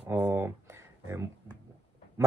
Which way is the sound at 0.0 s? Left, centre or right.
Right.